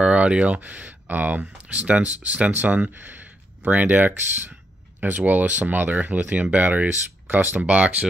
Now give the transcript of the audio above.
Audio, Stensun, Brand X, as well as some other lithium batteries, custom boxes.